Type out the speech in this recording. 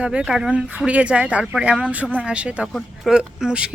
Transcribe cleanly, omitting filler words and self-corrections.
হবে, কারণ ফুরিয়ে যায়, তারপর এমন সময় আসে তখন মুশকিল।